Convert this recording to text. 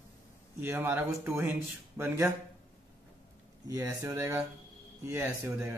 ये हमारा कुछ 2 इंच बन गया, ये ऐसे हो जाएगा, ये ऐसे हो जाएगा।